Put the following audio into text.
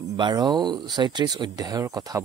12 37 অধ্যায়ৰ কথা।